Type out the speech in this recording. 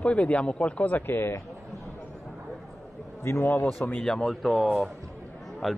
Poi vediamo qualcosa che di nuovo somiglia molto al